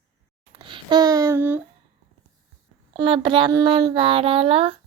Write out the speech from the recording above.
మా బ్రాహ్మణ్ వాడలో.